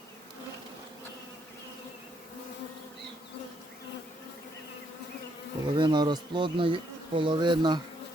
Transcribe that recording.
Половина розплодної, половина.